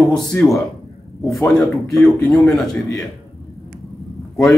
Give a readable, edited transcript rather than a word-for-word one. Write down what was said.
Ruhusiwa kufanya tukio kinyume na sheria. Kwa